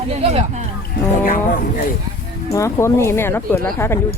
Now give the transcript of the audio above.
อ๋อ งัวโคมนี่แม่เราเปิดราคากันอยู่